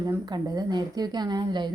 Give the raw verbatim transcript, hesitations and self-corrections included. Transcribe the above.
കണ്ടത്. നേരത്തെയൊക്കെ അങ്ങനെയല്ലായിരുന്നു.